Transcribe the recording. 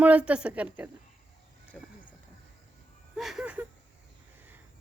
तसं करतात.